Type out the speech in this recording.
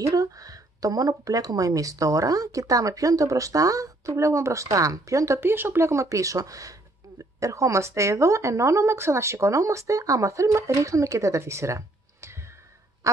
Γύρω. Το μόνο που πλέκουμε εμείς τώρα, κοιτάμε ποιο είναι το μπροστά, το βλέπουμε μπροστά. Ποιο είναι το πίσω, πλέκουμε πίσω. Ερχόμαστε εδώ, ενώνουμε, ξανασηκωνόμαστε, άμα θέλουμε ρίχνουμε και τέταρτη σειρά.